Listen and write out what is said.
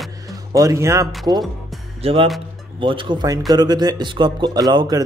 और यहाँ आपको जब आप वॉच को फाइंड करोगे तो इसको आपको अलाउ कर।